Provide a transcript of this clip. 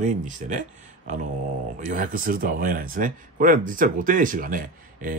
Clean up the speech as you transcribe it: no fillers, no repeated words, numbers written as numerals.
インにしてね、予約するとは思えないですね。これは実はご亭主がね、